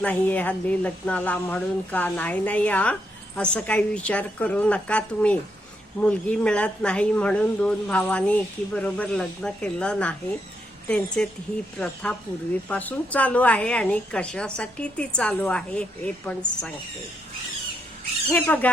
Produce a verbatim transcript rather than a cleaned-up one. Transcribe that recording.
नाही आहे हल्ली लग्नाला म्हणून का? नाही नाही हा, असं काही विचार करू नका तुम्ही. मुलगी मिळत नाही म्हणून दोन भावांनी एकीबरोबर लग्न केलं नाही. त्यांचे ही प्रथा पूर्वीपासून चालू आहे आणि कशासाठी ती चालू आहे हे पण सांगते. हे बघा.